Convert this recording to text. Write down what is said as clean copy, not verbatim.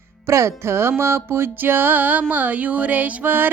प्रथम पूज्य मयुरेश्वर.